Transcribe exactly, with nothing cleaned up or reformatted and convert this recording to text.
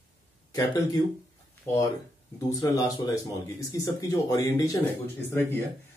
Capital Q और दूसरा last वाला स्मॉल क्यू। इसकी सबकी जो ओरिएंटेशन है कुछ इस तरह की है।